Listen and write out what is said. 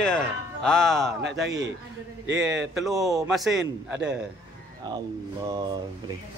Ah, nak cari. Dia telur masin ada. Allah boleh.